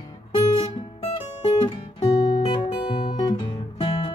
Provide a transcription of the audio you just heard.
(no speech)